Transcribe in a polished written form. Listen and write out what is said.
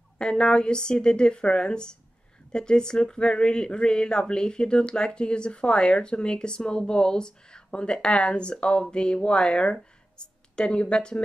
And now you see the difference, that this look very, really lovely. If you don't like to use a fire to make a small balls on the ends of the wire, then you better